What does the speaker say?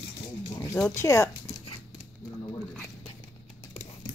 Here's little Chip. We don't know what it is.